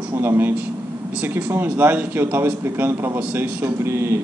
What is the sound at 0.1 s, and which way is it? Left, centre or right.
A man's voice, right.